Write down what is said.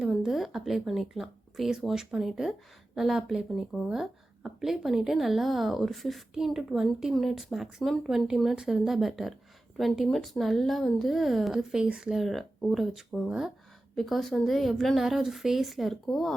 வந்து அப்ளை பண்ணிக்கலாம். Face wash பண்ணிவிட்டு நல்லா அப்ளை பண்ணிக்கோங்க. அப்ளை பண்ணிவிட்டு நல்லா ஒரு 15 to 20 minutes, maximum 20 minutes இருந்தால் பெட்டர். 20 மினிட்ஸ் நல்லா வந்து ஃபேஸில் ஊற வச்சுக்கோங்க. Because வந்து எவ்வளோ நேரம் அது ஃபேஸில் இருக்கோ.